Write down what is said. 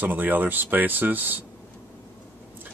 Some of the other spaces.